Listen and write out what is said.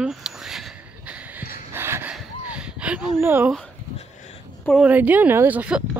I don't know. But what I do know, there's a